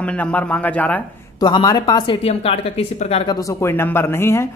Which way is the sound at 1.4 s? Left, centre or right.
Left.